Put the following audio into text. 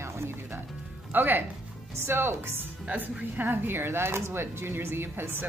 Out when you do that. Okay, soaks. That's what we have here. That is what Junior's Eve has.